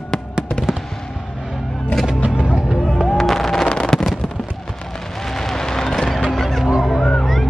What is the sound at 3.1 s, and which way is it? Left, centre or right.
Music, centre.